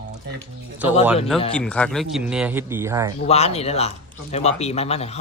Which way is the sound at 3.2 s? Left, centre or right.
Centre.